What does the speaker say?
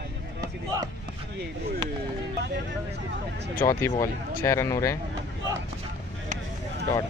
चौथी ball, 6 run हो रहे हैं, डॉट।